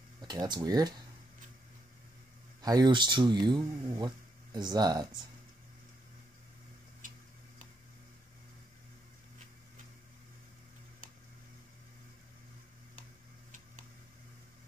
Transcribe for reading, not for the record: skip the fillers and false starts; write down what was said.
Okay, that's weird. Hayus to you? What is that?